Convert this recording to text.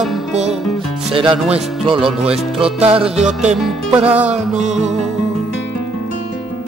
Campo, será nuestro lo nuestro tarde o temprano.